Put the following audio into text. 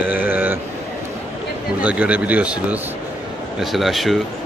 Burada görebiliyorsunuz. Mesela şu.